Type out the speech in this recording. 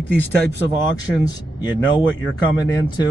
These types of auctions, you know what you're coming into.